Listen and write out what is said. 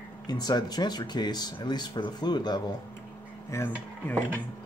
inside the transfer case, at least for the fluid level, and, you know, even